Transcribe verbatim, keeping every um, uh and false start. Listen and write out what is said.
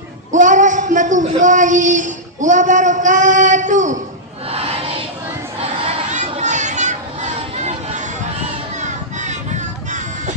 Warahmatullahi wabarakatuh.